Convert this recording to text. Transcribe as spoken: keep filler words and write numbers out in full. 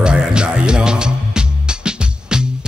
I and I, you know.